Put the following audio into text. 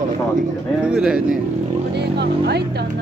そうですよね。フグだよね。これがあえてあんな。